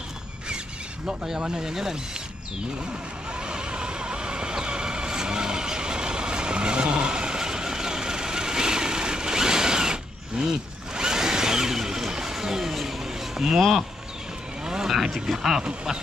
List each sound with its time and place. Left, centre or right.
1.0 s speech: centre
2.9 s vehicle: right
14.9 s a sound: centre
15.3 s speech: centre